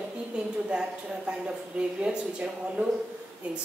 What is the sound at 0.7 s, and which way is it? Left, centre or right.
A woman's voice, centre.